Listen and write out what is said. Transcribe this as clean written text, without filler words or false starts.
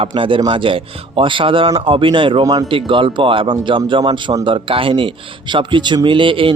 আপনাদের মাঝে। অসাধারণ অভিনয়, রোমান্টিক গল্প এবং জমজমান সুন্দর কাহিনী সবকিছু মিলে এই।